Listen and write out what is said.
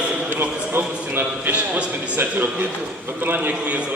Тернопільської області на 2008-2010 роки, виконання якої.